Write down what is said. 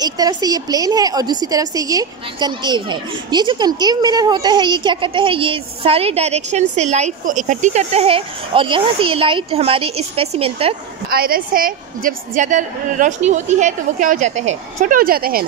एक तरफ से ये प्लेन है और दूसरी तरफ से ये कनकेव है। ये जो कनकेव मिरर होता है ये क्या करता है, ये सारे डायरेक्शन से लाइट को इकट्ठी करता है और यहाँ से ये लाइट हमारे स्पेसिमेन तक। आयरस है, जब ज़्यादा रोशनी होती है तो वो क्या हो जाता है, छोटा हो जाता है ना।